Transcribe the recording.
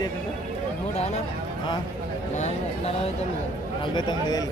49. 49,000.